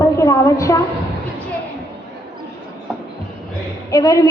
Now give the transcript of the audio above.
లోపలికి రావచ్చా? ఎవరు?